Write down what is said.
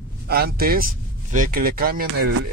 Antes de que le cambien el